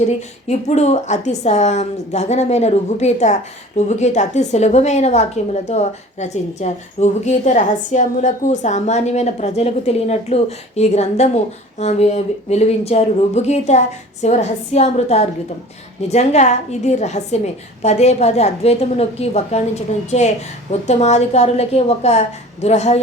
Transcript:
ఇప్పుడు అతి గగనమైన ఋభుగీత అతి సులభమైన వాక్యములతో రచించారు. ఋభుగీత రహస్యములకు సామాన్యమైన ప్రజలకు తెలియనట్లు ఈ గ్రంథము వెలువించారు. ఋభుగీత శివరహస్యామృతార్గితం. నిజంగా ఇది రహస్యమే. పదే పదే అద్వైతము నొక్కి వక్కాణించడంచే ఉత్తమాధికారులకే ఒక.